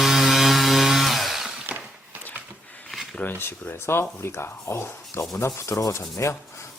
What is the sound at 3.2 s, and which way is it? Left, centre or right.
Speech, left.